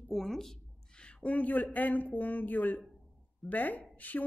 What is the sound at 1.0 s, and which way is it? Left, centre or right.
A woman's voice, left.